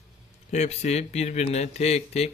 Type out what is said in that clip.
Hepsi birbirine tek tek.